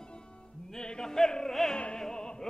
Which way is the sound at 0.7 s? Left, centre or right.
Centre.